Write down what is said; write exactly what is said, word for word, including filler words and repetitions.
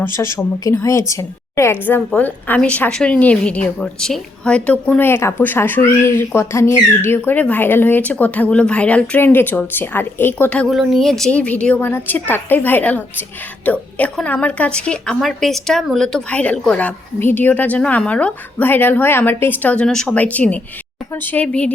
সমস্যার সম্মুখীন হয়েছেন। এক্সাম্পল, আমি শাশুড়ি নিয়ে ভিডিও করছি, হয়তো কোনো এক আপু শাশুড়ির কথা নিয়ে ভিডিও করে ভাইরাল হয়েছে, কথাগুলো ভাইরাল ট্রেন্ডে চলছে, আর এই কথাগুলো নিয়ে যেই ভিডিও বানাচ্ছে তারটাই ভাইরাল হচ্ছে। তো এখন আমার কাজ কি, আমার পেজটা মূলত ভাইরাল করা, ভিডিওটা যেন আমারও ভাইরাল হয়, আমার পেজটাও যেন সবাই চিনে। এখন সেই ভিডিও।